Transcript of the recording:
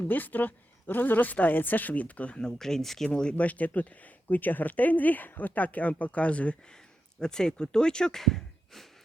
Швидко розростається, швидко на українській мові. Бачите, тут куча гортензій. Отак я вам показую оцей куточок.